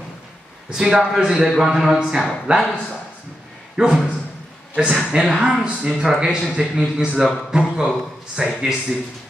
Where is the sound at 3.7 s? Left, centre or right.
Centre.